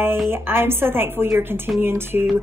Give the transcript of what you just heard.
I'm so thankful you're continuing to